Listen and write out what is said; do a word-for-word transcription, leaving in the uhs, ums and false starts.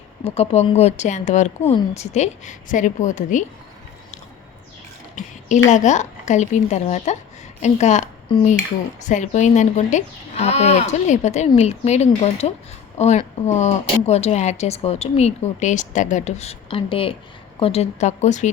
ఒక పొంగు వచ్చేంత వరకు ఉంచితే సరిపోతుంది. ఇలాగా కలిపిన తర్వాత ఇంకా మీకు సరిపోయింది అనుకుంటే ఆపేయచ్చు, లేకపోతే మిల్క్ మేడ్ ఇంకొంచెం ఇంకొంచెం యాడ్ చేసుకోవచ్చు మీకు టేస్ట్ తగ్గట్టు. అంటే కొంచెం తక్కువ స్వీట్.